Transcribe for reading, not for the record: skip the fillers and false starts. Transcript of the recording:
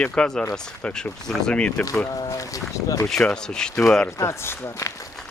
Яка зараз, так щоб зрозуміти по часу, четверта. 15 четверта.